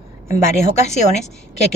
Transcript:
En varias ocasiones que